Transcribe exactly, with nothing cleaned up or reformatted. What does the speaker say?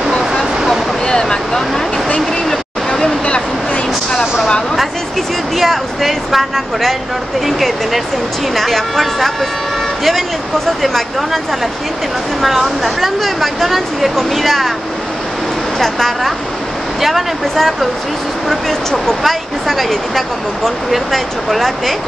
Cosas como comida de McDonald's. Está increíble porque obviamente la gente de ahí nunca la ha probado. Así es que si un día ustedes van a Corea del Norte, tienen que detenerse en China y a fuerza, pues llévenles cosas de McDonald's a la gente, no sean mala onda. Hablando de McDonald's y de comida chatarra, ya van a empezar a producir sus propios Chocopie, esa galletita con bombón cubierta de chocolate.